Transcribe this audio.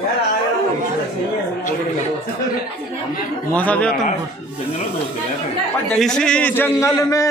मौसा दिया तुमको इसी जंगल में।